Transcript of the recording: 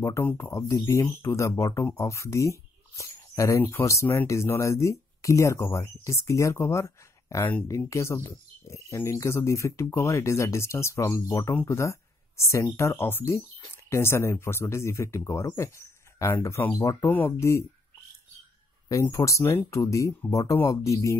Bottom of the beam to the bottom of the reinforcement is known as the clear cover. It is clear cover, and in case of the effective cover, it is the distance from bottom to the center of the tensile reinforcement is effective cover. Okay, and from bottom of the reinforcement to the bottom of the beam.